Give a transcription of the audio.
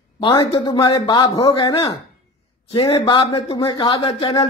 पांच तो तुम्हारे बाप हो गए ना, छठवें बाप ने तुम्हें कहा था चैनल।